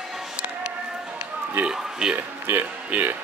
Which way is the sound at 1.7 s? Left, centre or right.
Centre.